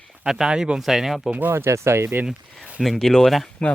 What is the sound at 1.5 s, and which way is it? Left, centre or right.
Speech, right.